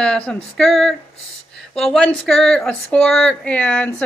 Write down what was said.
Some skirts. Well, one skirt, a skort, and some